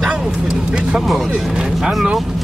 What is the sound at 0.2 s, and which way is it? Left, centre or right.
Vehicle, centre.